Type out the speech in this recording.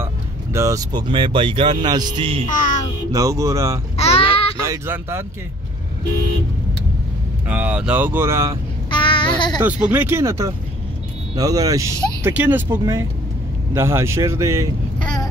د سپوږمۍ بایګان ناست دي. دا وګوره، لایټ ځان ته آن کې. دا وګوره، ته سپوږمۍ کښېنه، ته دا وګوره، ته کښېنه سپوږمۍ. دا حاشر دی.